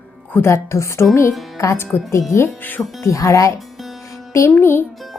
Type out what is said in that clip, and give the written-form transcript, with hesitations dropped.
ক্ষুধার্ত শ্রমিক কাজ করতে গিয়ে শক্তি হারায়, তেমনি।